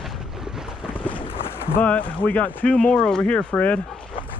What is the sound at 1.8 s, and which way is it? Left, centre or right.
Speech, left.